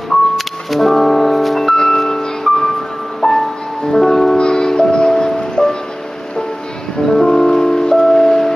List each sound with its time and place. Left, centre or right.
0.7 s music: centre
1.7 s music: centre
4.4 s music: centre
7.1 s music: centre